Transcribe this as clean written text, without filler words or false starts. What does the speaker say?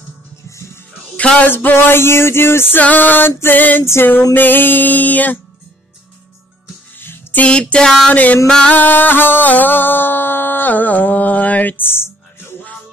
'Cause boy, you do something to me deep down in my heart.